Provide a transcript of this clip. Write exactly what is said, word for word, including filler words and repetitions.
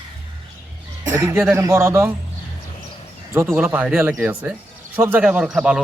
এদিক দিয়ে দেখেন বড় আদম, যতগুলো পাহাড়ি এলাকায় আছে সব জায়গায় বড় ভালো।